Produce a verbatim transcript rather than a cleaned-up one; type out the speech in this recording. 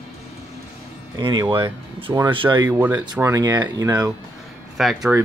Anyway, just want to show you what it's running at, you know, factory.